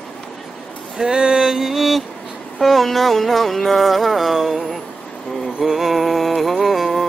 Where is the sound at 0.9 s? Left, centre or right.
Right.